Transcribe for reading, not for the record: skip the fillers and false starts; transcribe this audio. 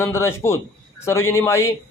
Rajput, Sarojini Mai.